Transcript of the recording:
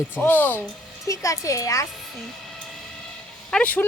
ও ঠিক আছে, আসছি। আরে শুনে।